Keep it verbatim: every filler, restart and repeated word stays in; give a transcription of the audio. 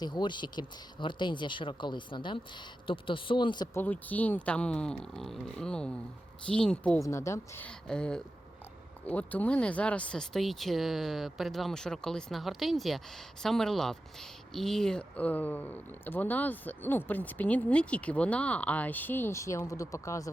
Горщики, гортензія широколисна. Да? Тобто сонце, полутінь, там, ну, тінь повна. Да? Е, От у мене зараз стоїть е, перед вами широколисна гортензія Summer Love. І е, вона, ну, в принципі, не, не тільки вона, а ще інші я вам буду показувати.